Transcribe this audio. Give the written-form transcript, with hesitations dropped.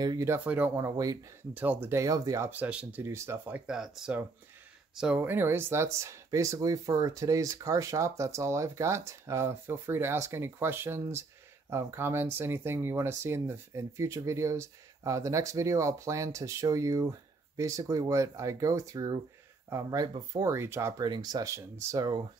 You definitely don't want to wait until the day of the op session to do stuff like that. So anyways, that's basically for today's CarShop. That's all I've got. Feel free to ask any questions, comments, anything you want to see in future videos. The next video, I'll plan to show you basically what I go through right before each operating session. So